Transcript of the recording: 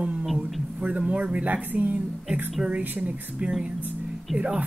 Mode for the more relaxing exploration experience. It